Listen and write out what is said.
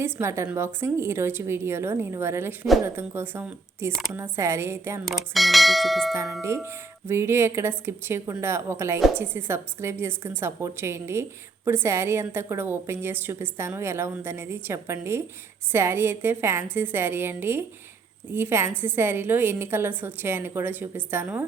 Smart unboxing. ఈరోజు వీడియోలో నేను వరలక్ష్మి వ్రతం కోసం తీసుకున్న శారీ అయితే అన్బాక్సింగ్ అనేది చూపిస్తానండి. వీడియో ఎక్కడ స్కిప్ చేయకుండా ఒక లైక్ చేసి సబ్స్క్రైబ్ చేసుకుని సపోర్ట్ చేయండి. ఇప్పుడు శారీ అంతా కూడా ఓపెన్ చేసి చూపిస్తాను, ఎలా ఉందనేది చెప్పండి. శారీ అయితే ఫ్యాన్సీ శారీ అండి. ఈ ఫ్యాన్సీ శారీలో ఎన్ని కలర్స్ వచ్చాయని కూడా చూపిస్తాను.